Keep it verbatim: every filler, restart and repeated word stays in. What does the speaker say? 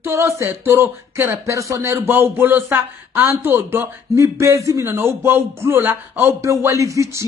Trop c'est trop. Kɛrɛ personnel b'aw bolo sa, an t'o dɔn. Ni buzz min nana, aw b'aw gulo la, aw bɛ wali vie ci.